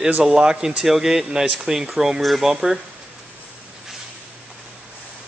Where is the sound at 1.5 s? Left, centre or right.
Centre.